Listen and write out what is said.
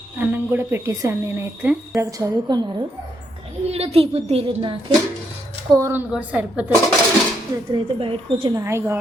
అన్నం కూడా పెట్టేశాను నేనైతే. నాకు చదువుకున్నారు కానీ వీడియో తీపుద్ది తెలియదు నాకే. కూర ఉంది కూడా సరిపోతుంది. అయితే బయట కూర్చొని హాయిగా.